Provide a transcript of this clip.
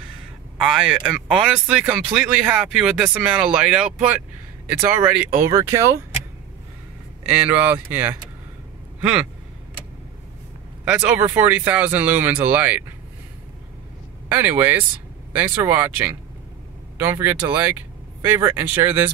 I am honestly completely happy with this amount of light output. It's already overkill. And well, yeah. That's over 40,000 lumens of light. Anyways, thanks for watching. Don't forget to like, favorite, and share this.